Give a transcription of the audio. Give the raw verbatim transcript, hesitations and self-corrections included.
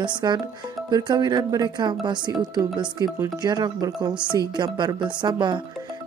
Perkahwinan mereka masih utuh meskipun jarang berkongsi gambar bersama.